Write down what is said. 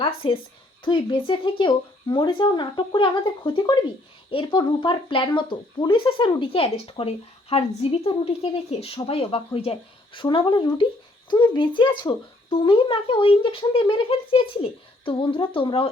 শেষ, তুই বেঁচে থেকেও মরে যাও নাটক করে আমাদের ক্ষতি করবি। এরপর রূপার প্ল্যান মতো পুলিশ এসে রুডিকে অ্যারেস্ট করে। আর জীবিত রুডিকে দেখে সবাই অবাক হয়ে যায়। সোনা বলে, রুডি তুমি বেঁচে আছো? তুমিই মাকে ওই ইঞ্জেকশন দিয়ে মেরে ফেলতে চেয়েছিলে? তো বন্ধুরা, তোমরাও।